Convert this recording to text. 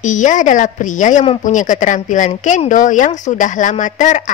Ia adalah pria yang mempunyai keterampilan kendo yang sudah lama terasah.